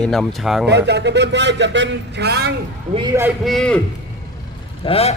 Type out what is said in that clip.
นำช้างมา ต่อจากกระบวนไฟจะเป็นช้าง VIP นะ